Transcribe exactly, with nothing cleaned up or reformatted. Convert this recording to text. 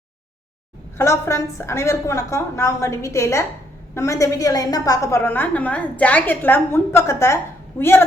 Hello friends, அனைவருக்கும் வணக்கம். நான் உங்கள் நிவி டெய்லர். நம்ம இந்த வீடியோவில் என்ன பார்க்க போகிறோன்னா, நம்ம ஜாக்கெட்டில் முன்பக்கத்தை உயர.